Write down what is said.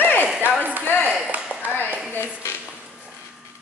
That was good. All right, you guys.